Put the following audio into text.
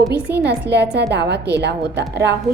OBC नसल्याचा दावा केला होता. राहुल.